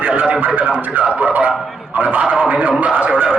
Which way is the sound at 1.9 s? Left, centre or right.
Right.